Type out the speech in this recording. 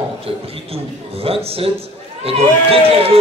Britou 27 est donc déclaré.